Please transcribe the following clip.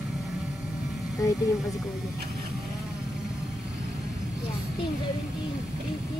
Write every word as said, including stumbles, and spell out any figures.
Tumitingin pa si Kuya. sixteen, seventeen, eighteen.